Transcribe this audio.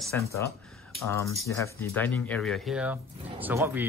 Center. You have the dining area here. So what we